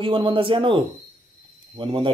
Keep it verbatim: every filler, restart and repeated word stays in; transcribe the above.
कि वानभन्दा सानो हो? वानभन्दा।